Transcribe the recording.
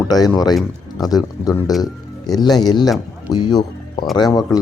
മുട്ടായി എന്ന് പറയും, അത് ഇതുണ്ട്. എല്ലാം എല്ലാം അയ്യോ പറയാൻ വാക്കുകളില്ല.